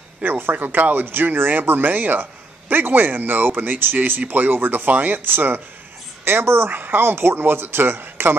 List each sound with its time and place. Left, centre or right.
0.2 s speech: right
6.2 s speech: right